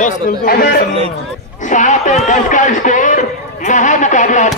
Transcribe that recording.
अगर 7 और 10 का स्कोर महामुकाबला।